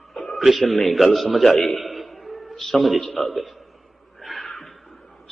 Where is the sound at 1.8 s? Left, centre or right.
Centre.